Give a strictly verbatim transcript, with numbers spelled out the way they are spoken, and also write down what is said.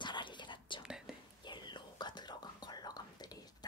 차라리 이게 낫죠? 네네. 옐로우가 들어간 컬러감들이 일단.